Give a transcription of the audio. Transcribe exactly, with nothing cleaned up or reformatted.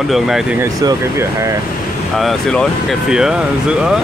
Con đường này thì ngày xưa cái vỉa hè, à, xin lỗi, cái phía giữa.